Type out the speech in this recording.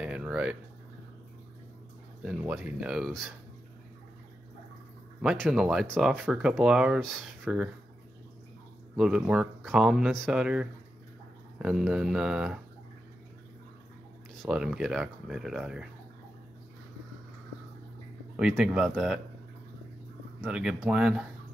Right in what he knows. Might turn the lights off for a couple hours for a little bit more calmness out here, and then just let him get acclimated out here. What do you think about that? Is that a good plan?